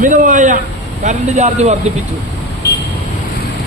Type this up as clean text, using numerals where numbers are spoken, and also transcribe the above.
അമിതമായ current charge വർദ്ധിപ്പിച്ചു.